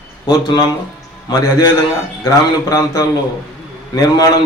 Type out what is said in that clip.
కోరుతున్నాము. మరి అదేవిధంగా గ్రామీణ ప్రాంతాల్లో నిర్మాణం.